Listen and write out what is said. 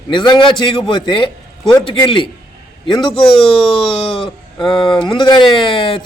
నిజంగా చేయకపోతే కోర్టుకు వెళ్ళి ఎందుకు ముందుగానే?